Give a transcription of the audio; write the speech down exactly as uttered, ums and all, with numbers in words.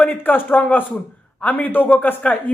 पण इतका स्ट्रॉंग असून आम्ही दोघं कस काय?